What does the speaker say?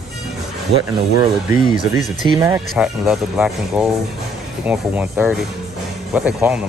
What in the world are these? Are these the T-Max? Patent leather, black and gold. They're going for 130. What they calling them?